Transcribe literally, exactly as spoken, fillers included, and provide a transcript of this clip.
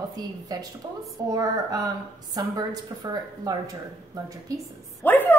Healthy vegetables, or um, some birds prefer larger, larger pieces. What if you're